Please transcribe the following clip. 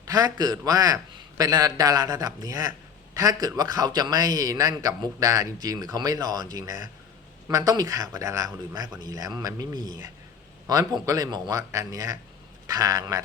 ถ้าเกิดว่าเป็นดาราระดับเนี้ยถ้าเกิดว่าเขาจะไม่นั่นกับมุกดาจริงๆหรือเขาไม่รอจริงนะ มันต้องมีข่าวกับดาราคนอื่นมากกว่านี้แล้วมันไม่มีไงเพราะฉะนั้นผมก็เลยมองว่าอันเนี้ย ทางมา